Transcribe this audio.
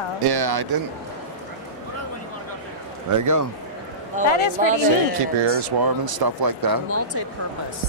Yeah, I didn't. There you go. That is pretty neat. Keep your ears warm and stuff like that. Multi-purpose.